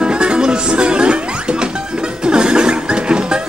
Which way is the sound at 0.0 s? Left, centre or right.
Right.